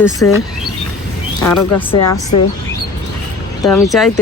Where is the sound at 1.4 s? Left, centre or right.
Centre.